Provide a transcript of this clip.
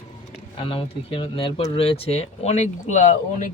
আনামতি খেদমত। এরপর রয়েছে অনেকগুলা অনেক।